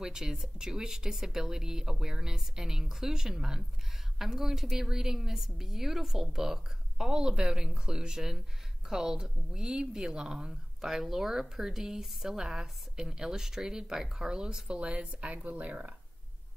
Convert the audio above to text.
Which is Jewish Disability Awareness and Inclusion Month, I'm going to be reading this beautiful book all about inclusion called We Belong by Laura Purdy Silas and illustrated by Carlos Velez Aguilera.